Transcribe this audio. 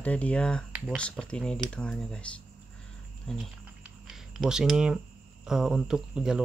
Ada dia bos seperti ini di tengahnya guys. Nah, ini bos ini untuk jalur.